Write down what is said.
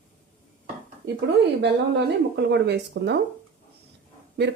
ఇప్పుడు ఈ బెల్లంలోనే ముక్కలు కూడా వేసుకుందాం. మీరు.